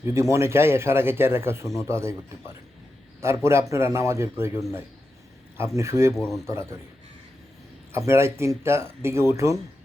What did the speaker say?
যদি মনে চায় এশার আগে 4 রাকাত সুন্নত আদায় করতে পারেন। তারপরে আপনারা নামাজের প্রয়োজন নাই, আপনি শুয়ে পড়ুন তাড়াতাড়ি। আপনি রাত 3টার দিকে উঠুন।